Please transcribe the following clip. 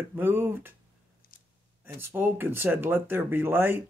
Moved and spoke and said, "Let there be light."